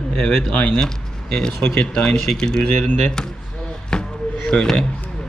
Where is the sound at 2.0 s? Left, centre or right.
Centre.